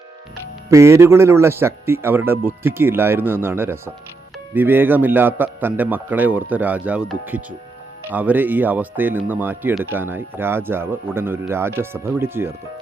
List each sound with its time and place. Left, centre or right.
0.7 s speech: centre